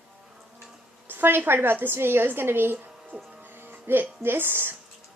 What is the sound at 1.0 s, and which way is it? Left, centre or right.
A woman's voice, right.